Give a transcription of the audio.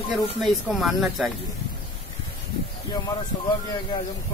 के रूप में इसको मानना चाहिए। ये हमारा सौभाग्य है कि आज हमको।